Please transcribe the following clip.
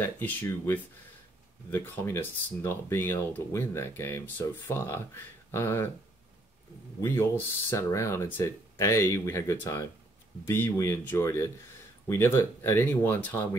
That issue with the communists not being able to win that game so far, we all sat around and said, A, we had a good time. B, we enjoyed it. We never, at any one time, we